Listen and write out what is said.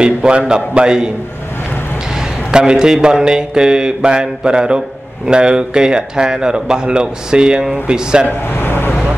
2013។ កម្មវិធីបុណ្យនេះគឺបានប្រារព្ធនៅគេហដ្ឋានរបស់លោកសៀងពិសិដ្ឋ។